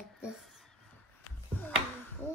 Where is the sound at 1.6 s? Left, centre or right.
Centre.